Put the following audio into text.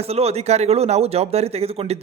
ಅಧಿಕಾರಿಗಳು ನಾವು ಜವಾಬ್ದಾರಿ ತೆಗೆದುಕೊಂಡಿದ್ದೇವೆ.